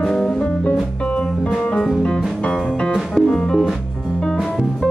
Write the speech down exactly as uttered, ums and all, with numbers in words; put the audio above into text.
(no speech)